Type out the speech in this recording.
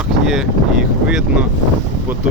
Є, їх видно.